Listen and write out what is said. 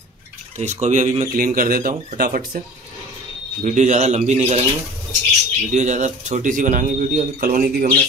तो इसको भी अभी मैं क्लीन कर देता हूँ फटाफट से। वीडियो ज़्यादा लंबी नहीं करेंगे, वीडियो ज़्यादा छोटी सी बनाएंगे वीडियो। अभी कॉलोनी की भी हमने।